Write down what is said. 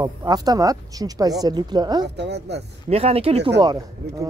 Avtomat, uchinchi pozitsiya lyuklar, Avtomat emas. Mexanika lyuki bor.